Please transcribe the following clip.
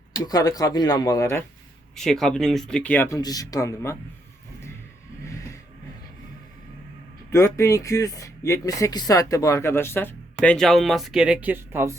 Yukarı kabin lambaları. Kabinin üstündeki yardımcı ışıklandırma. 4278 saatte bu arkadaşlar. Bence alınması gerekir. Tavsiye.